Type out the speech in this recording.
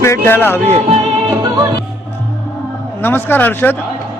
भेट द्यायला हवी आहे. नमस्कार हर्षद.